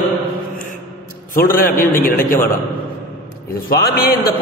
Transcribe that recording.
சொல்றேன் அப்படின்னு நீங்க நினைக்க வேணாம். இது சுவாமியே இந்த